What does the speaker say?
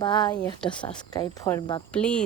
ভাই, একটা সাবস্ক্রাইব করবা প্লিজ।